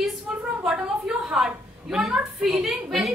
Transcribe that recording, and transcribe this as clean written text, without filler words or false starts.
Peaceful from bottom of your heart. You are not feeling very.